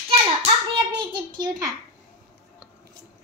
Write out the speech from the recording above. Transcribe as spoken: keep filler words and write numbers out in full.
चलो अपनी अपनी चिट्ठी उठा।